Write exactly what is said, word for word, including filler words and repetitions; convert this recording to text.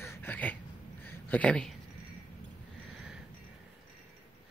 Okay. Look at me.